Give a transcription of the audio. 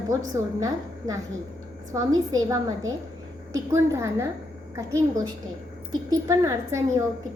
बोट सोडणार नाही. स्वामी सेवामध्ये टिकून राहणं कठीण गोष्ट आहे. किती पण अडचण येऊ.